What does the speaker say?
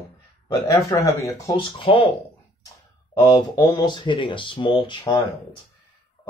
But after having a close call of almost hitting a small child,